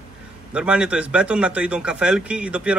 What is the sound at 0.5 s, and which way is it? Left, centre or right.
A man's voice, centre.